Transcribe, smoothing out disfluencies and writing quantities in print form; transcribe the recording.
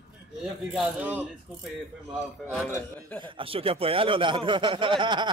Obrigado, desculpa aí, foi mal, foi mal. Achou que ia apanhar, Leonardo?